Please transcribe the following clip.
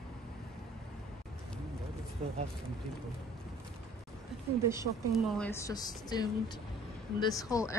But it still has some people. I think the shopping mall is just doomed. This whole